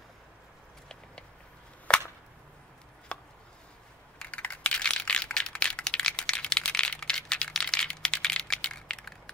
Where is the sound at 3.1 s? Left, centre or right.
Centre.